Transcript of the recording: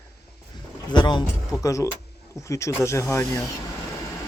Зараз вам покажу, включу зажигання.